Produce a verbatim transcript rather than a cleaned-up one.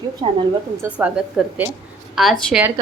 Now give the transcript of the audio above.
YouTube चॅनलवर तुमचं स्वागत करते. आज शेअर.